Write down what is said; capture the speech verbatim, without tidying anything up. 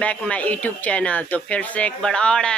Back my YouTube channel. तो फिर से एक बार और।